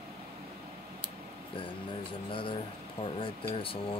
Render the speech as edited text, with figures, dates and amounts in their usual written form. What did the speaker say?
Then there's another part right there. It's a little